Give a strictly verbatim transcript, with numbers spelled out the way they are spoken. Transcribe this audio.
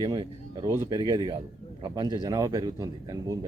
ఏమి రోజు పెరిగేది కాదు. ప్రపంచ జనాభా పెరుగుతుంది కానీ భూమి.